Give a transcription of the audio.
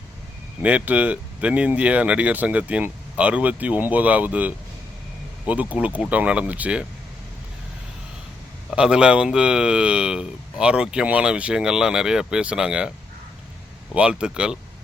நேற்று தென்னிந்திய நடிகர் சங்கத்தின் 69வது பொதுக்குழு கூட்டம் நடந்துச்சு. அதில் ஆரோக்கியமான விஷயங்கள்லாம் நிறைய பேசுனாங்க. வாழ்த்துக்கள்.